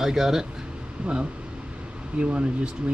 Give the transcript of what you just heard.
I got it. Well, you want to just lean.